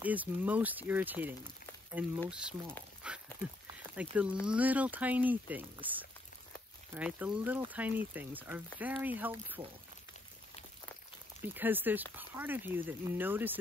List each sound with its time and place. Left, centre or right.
0.0 s speech: centre
11.4 s speech: centre